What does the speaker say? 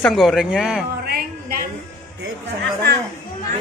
Pisang gorengnya. Goreng dan Pisang gorengnya.